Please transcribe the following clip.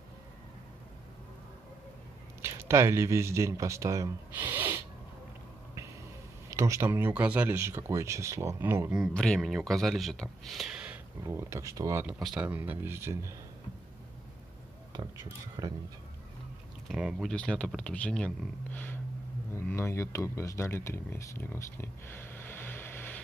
Да, или весь день поставим. Потому что там не указали же, какое число. Ну, время не указали же там. Вот, так что ладно, поставим на весь день. Так, что сохранить. О, будет снято предупреждение на ютубе. Ждали 3 месяца, 90 дней.